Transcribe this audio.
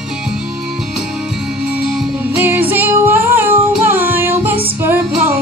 There's a wild, wild whisper blowing.